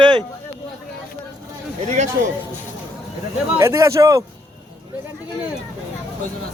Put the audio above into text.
এই, এদিকে আসো, এদিকে আসো।